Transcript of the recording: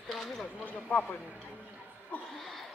Стороны, возможно, папа Медведь.